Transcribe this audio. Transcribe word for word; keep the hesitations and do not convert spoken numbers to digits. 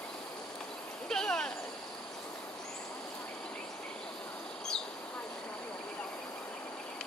对。